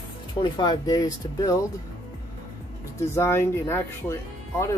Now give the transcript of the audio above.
25 days to build. It was designed in actually